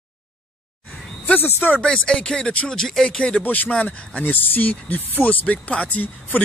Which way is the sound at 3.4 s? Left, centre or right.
Left.